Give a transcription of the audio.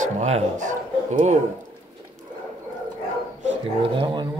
Smiles. Oh. See where that one